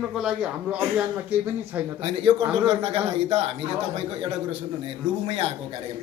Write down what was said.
को लागि हाम्रो अभियानमा केही पनि छैन। होइन, यो कन्ट्रोल गर्नका लागि त हामीले तपाईँको एउटा कुरो सुन्नु न, लुबुमै आएको कार्यक्रम।